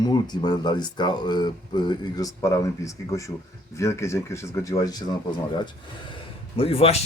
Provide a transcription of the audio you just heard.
Multimedalistka Igrzysk Paralimpijskich. Gosiu, wielkie dzięki, że się zgodziłaś dzisiaj ze mną porozmawiać. No i właśnie.